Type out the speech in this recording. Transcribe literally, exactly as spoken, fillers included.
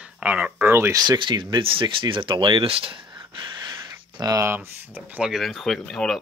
I don't know, early sixties, mid sixties at the latest. Um, plug it in quick. Let me hold up.